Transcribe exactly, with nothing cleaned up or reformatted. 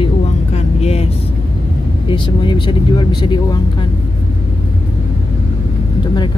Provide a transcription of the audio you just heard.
Diuangkan, yes. Jadi semuanya bisa dijual, bisa diuangkan untuk mereka.